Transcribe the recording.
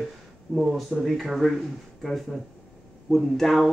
more sort of eco route and go for wooden dowels.